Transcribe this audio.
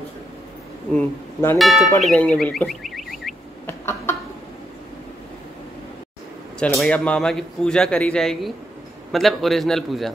नानी तो चिपट गई है बिल्कुल। चलो भाई अब मामा की पूजा करी जाएगी, मतलब ओरिजिनल पूजा।